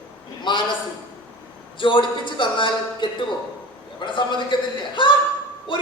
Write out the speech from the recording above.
മാനസി ജോഡിപ്പിച്ച് തന്നാൽ കെട്ടുപോ? എവിടെ സമ്മതിക്കത്തില്ല. ഒരു.